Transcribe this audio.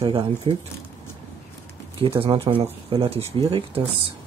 Einfügt, geht das manchmal noch relativ schwierig. Das